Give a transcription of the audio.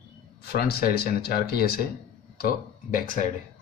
Front side છે અને ચાર કઈ હશે? તો બેક સાઈડે.